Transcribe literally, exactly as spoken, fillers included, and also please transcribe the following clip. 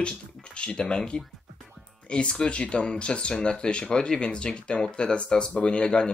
Skróci te męki i skróci tą przestrzeń, na której się chodzi, więc dzięki temu teraz ta osoba by nielegalnie.